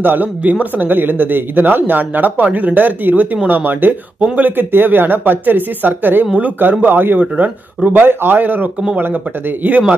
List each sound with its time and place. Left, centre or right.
0.0 s speech: right